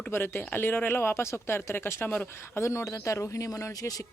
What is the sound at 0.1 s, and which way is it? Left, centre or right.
Speech, left.